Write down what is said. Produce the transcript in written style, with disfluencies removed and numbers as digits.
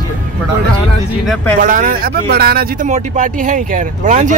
बढ़ाना जी ने बढ़ाना, अबे बढ़ाना जी तो मोटी पार्टी है ही, खैर। बढ़ाना जी।